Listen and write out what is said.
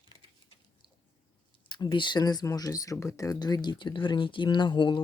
Більше не зможуть зробити. Одведіть, одверніть їм на голову.